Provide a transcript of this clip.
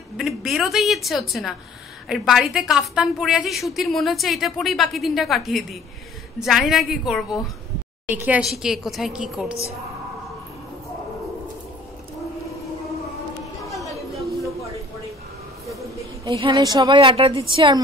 মানে বেরোতেই ইচ্ছে হচ্ছে না। আর বাড়িতে কাফতান পরে আছি, সুতির মনে হচ্ছে এটা পরেই বাকি দিনটা কাটিয়ে দিই। জানি না কি করব, দেখে আসি কে কোথায় কি করছে। এখানে সবাই আড্ডা দিচ্ছে আর।